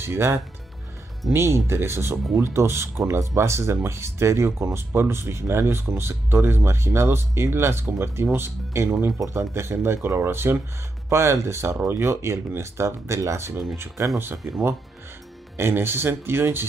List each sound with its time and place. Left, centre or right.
0.0 s speech: right